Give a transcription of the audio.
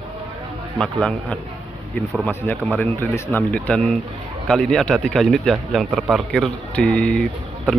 Magelang. Informasinya kemarin rilis 6 unit dan kali ini ada 3 unit ya yang terparkir di.